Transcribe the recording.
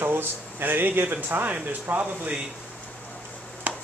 And at any given time, there's probably